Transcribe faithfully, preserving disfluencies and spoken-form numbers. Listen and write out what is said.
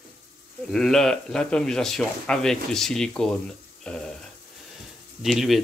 L'imperméabilisation avec le silicone euh, dilué.